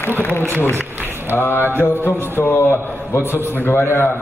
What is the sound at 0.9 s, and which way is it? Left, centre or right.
Speech, right.